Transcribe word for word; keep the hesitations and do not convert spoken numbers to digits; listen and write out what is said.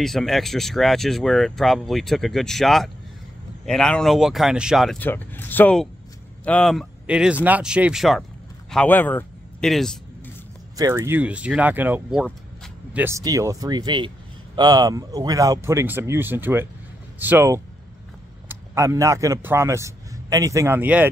Some extra scratches where it probably took a good shot, and I don't know what kind of shot it took. So um, it is not shave sharp. However, it is very used. You're not gonna warp this steel, a three V, um, without putting some use into it. So I'm not gonna promise anything on the edge.